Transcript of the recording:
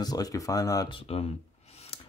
Es euch gefallen hat.